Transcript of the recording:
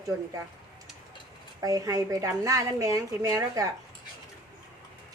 จนจ้ะ ไปไฮ่ไปดำนานั่นแมงสิแม่แล้วก็